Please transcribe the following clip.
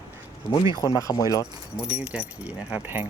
สมมุติมีคนมาขโมยรถ สมมุตินี่กุญแจผีนะครับ แทง